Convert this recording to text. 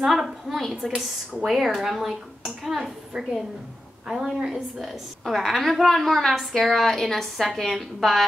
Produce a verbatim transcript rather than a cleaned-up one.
Not a point, it's like a square. I'm like, what kind of freaking eyeliner is this? Okay, I'm gonna put on more mascara in a second, but